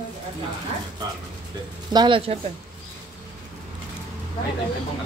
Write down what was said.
Dale, Chepe.